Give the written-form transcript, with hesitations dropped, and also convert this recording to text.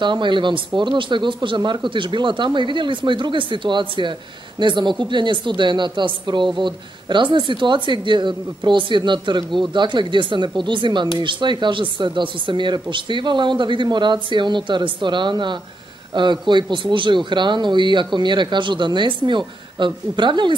Tamo, je li vam sporno što je gospođa Markotić bila tamo i vidjeli smo i druge situacije, ne znam, okupljanje studenata, sprovod, razne situacije gdje prosvjed na trgu, dakle gdje se ne poduzima ništa i kaže se da su se mjere poštivale, onda vidimo racije unutar restorana koji poslužuju hranu i ako mjere kažu da ne smiju. Upravljali